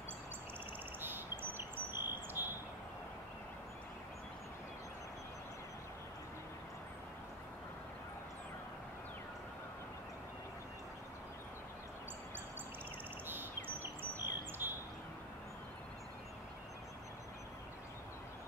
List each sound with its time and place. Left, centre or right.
1.0 s bird: right
13.3 s bird: right